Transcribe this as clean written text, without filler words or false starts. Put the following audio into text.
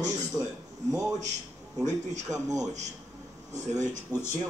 Misle, moć, politička moć se već u cijelom.